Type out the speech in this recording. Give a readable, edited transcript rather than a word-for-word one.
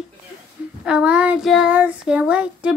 Oh, I just can't wait to.